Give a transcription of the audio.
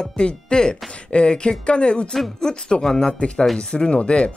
っていって、結果ね、うつとかになってきたりするので、